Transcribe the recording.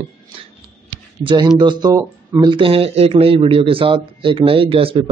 जय हिंद दोस्तों, मिलते हैं एक नई वीडियो के साथ एक नए गैस पेपर।